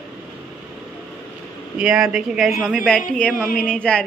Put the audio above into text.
यहाँ देखिए guys mummy बैठी है, मम्मी नहीं जा रही।